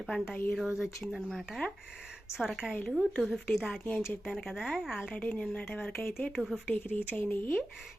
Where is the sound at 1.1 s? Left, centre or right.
Centre.